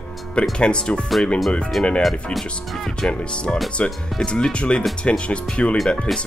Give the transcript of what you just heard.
But it can still freely move in and out if you gently slide it. So it's literally, the tension is purely that piece of